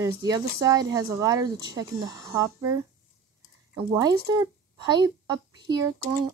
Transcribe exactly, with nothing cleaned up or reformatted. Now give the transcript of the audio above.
There's the other side. It has a ladder to check in the hopper. And why is there a pipe up here going